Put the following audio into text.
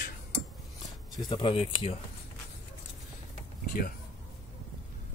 Não sei se dá pra ver aqui, ó. Aqui, ó.